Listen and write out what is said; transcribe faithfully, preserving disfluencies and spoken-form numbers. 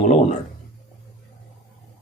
ఉన్నాడు.